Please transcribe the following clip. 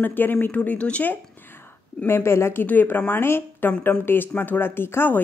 અત્યારે મીઠું લીધું છે. મેં પહેલાં કીધું એ પ્રમાણે ટમટમ ટેસ્ટમાં થોડા તીખા હોય.